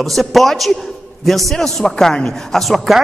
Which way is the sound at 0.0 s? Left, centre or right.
Centre.